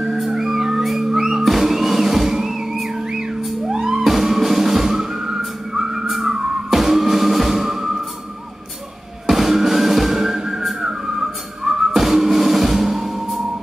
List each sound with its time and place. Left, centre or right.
0.0 s music: centre
3.7 s music: centre
4.0 s music: centre
6.3 s music: centre
6.7 s music: centre
9.2 s music: centre